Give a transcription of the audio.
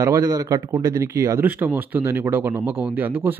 దర్వాజా దగ్గర కట్టుకుంటే దీనికి అదృష్టం వస్తుందని కూడా ఒక నమ్మకం ఉంది. అందుకోసం.